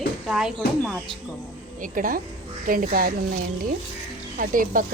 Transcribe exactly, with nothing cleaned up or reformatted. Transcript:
రాయి కూడా మార్చుకోవాలి. ఇక్కడ రెండు కాయలు ఉన్నాయండి. అటు పక్క.